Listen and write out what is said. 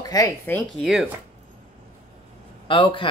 Okay, thank you. Okay.